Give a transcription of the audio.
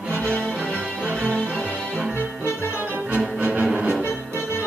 (no speech)